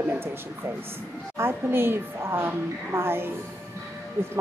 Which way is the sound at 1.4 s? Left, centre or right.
Right.